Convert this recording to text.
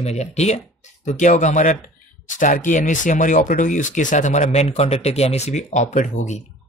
में जाए, ठीक है। तो क्या होगा, हमारा स्टार की एनवीसी हमारी ऑपरेट होगी, उसके साथ हमारा मेन कॉन्टेक्टर की एनवीसी भी ऑपरेट होगी।